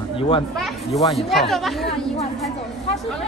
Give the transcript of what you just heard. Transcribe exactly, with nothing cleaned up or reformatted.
一万一万一套。一万一万拍走，它是。